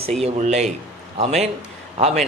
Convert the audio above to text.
செய்யவில்லை. ஆமென், ஆமென்.